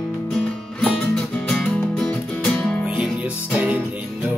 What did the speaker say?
When you're standing.